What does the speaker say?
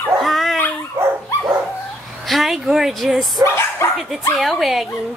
Hi. Hi, gorgeous. Look at the tail wagging.